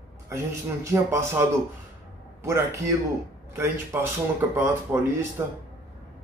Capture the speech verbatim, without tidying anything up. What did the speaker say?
A gente não tinha passado por aquilo que a gente passou no Campeonato Paulista.